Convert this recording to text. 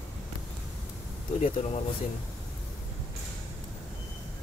Itu dia tuh nomor mesin.